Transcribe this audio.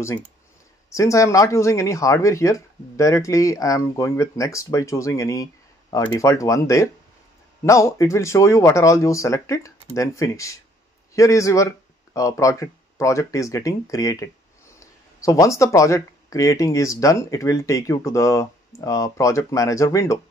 Using. Since I am not using any hardware here, directly I am going with next by choosing any default one there. Now it will show you what are all you selected, then finish. Here is your project is getting created. So once the project creating is done, it will take you to the project manager window.